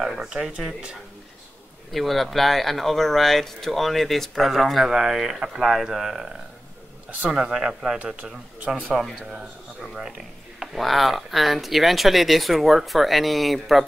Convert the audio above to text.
I rotate it. It will apply an override to only this property. As long as I apply the, as soon as I apply the transform, the overriding. Wow, and eventually this will work for any